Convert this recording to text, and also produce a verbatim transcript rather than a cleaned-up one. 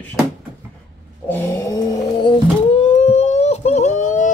Oh.